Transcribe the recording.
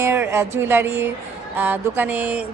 জুয়েলারির দোকানে।